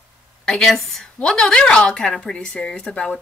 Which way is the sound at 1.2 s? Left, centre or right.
Centre.